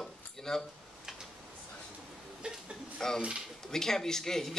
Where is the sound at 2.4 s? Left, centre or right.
Right.